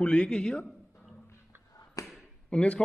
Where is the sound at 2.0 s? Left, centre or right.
Left.